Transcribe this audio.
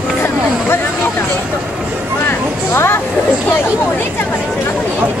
いや、今お姉ちゃんまで。